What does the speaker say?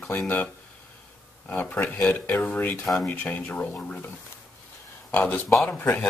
Clean the print head every time you change a roll of ribbon. This bottom print head